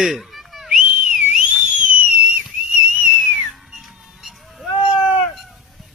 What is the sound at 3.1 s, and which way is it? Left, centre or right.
Whistle, left.